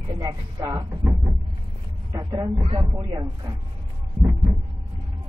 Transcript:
The next stop, Tatranská Polianka.